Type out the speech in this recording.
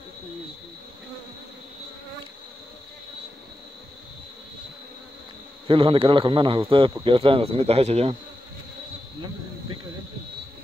Sí, los han de querer las colmenas a ustedes porque ya traen las semitas hechas ya.